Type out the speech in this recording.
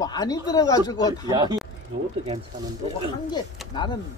많이 들어가지고 다 양이 이것도 괜찮은데. 요거 한 개 나는.